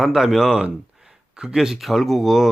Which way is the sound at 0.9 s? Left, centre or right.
Centre.